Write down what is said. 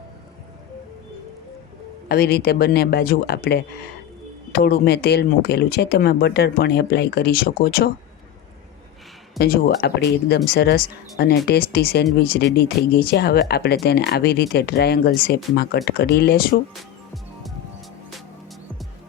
આવી રીતે બંને બાજુ આપણે થોડું મેં તેલ મૂકેલું છે, તમે બટર પણ એપ્લાય કરી શકો છો. જુઓ, આપણી એકદમ સરસ અને tasty sandwich ready થઈ ગઈ છે. હવે આપણે તેને આવી રીતે ટ્રાયંગલ શેપમાં કટ કરી લેશું.